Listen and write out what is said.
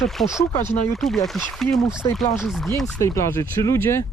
Poszukać na YouTubie jakichś filmów z tej plaży, zdjęć z tej plaży, czy ludzie